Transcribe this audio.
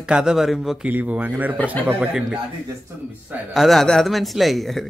കഥ പറയുമ്പോൾ കിളി പോകും, അങ്ങനെ ഒരു പ്രശ്നം പപ്പയ്ക്കുണ്ട്. അത് മനസ്സിലായി.